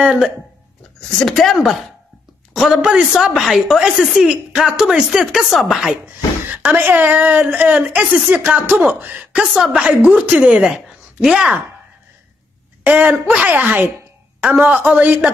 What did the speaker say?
Sebtembar qodobadii soo baxay oo SSC Khaatumo State ka soo baxay ama SSC Khaatumo ka soo baxay guurtideeda, yaa waxay ahayd ama oday.